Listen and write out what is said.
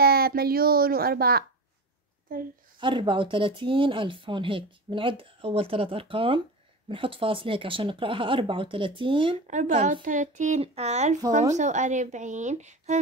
مليون وأربعة 34,000. هون هيك بنعد أول ثلاث أرقام، بنحط فاصلة هيك عشان نقرأها. 34,000. 34,000 45.